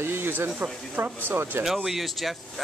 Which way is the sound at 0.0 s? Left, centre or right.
Right.